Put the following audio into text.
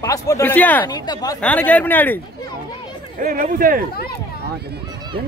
Christian நானே care பண்ணி ஆடு. ஏய் ரபுசே.